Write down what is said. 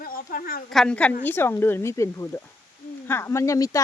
คันอี 2 เดือนมีเป็นผู้เด้อ หะ มันยังมีต